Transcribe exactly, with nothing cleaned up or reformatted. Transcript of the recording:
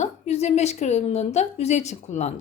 yüz yirmi beş gramını da üzeri için kullandım.